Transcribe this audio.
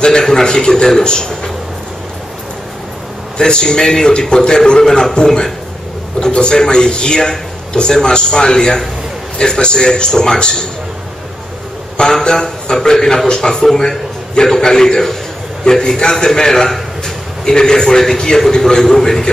Δεν έχουν αρχή και τέλος. Δεν σημαίνει ότι ποτέ μπορούμε να πούμε ότι το θέμα υγεία, το θέμα ασφάλεια έφτασε στο μάξιμουμ. Πάντα θα πρέπει να προσπαθούμε για το καλύτερο, γιατί κάθε μέρα είναι διαφορετική από την προηγούμενη.